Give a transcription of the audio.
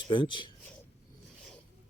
Bench.